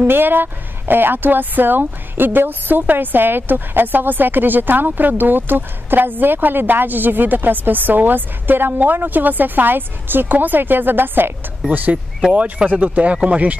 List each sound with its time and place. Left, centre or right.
0.0 s speech: right
11.7 s speech: right
12.2 s speech: right